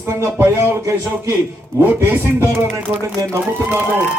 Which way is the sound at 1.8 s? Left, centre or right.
Right.